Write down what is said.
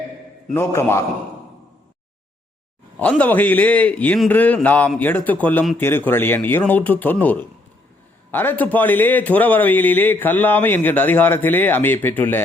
நோக்கமாகும். அந்த வகையிலே இன்று நாம் எடுத்துக்கொள்ளும் திருக்குறள் எண் 290 அறத்துப்பாலிலே துறவறவியலிலே கல்லாமை என்கின்ற அதிகாரத்திலே அமைய பெற்றுள்ள